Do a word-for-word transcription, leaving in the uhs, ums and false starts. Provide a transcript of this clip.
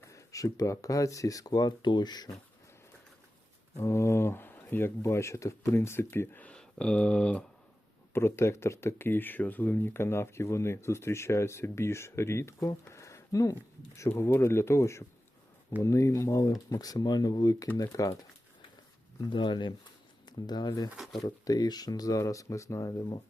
Шипи акації, скла тощо. Е, як бачите, в принципі, е, протектор такий, що зливні канавки, вони зустрічаються більш рідко. Ну, що говорить для того, щоб вони мали максимально великий накат. Далі, далі, rotation зараз ми знайдемо.